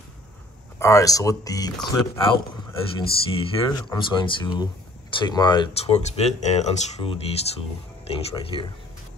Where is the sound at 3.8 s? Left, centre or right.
Centre.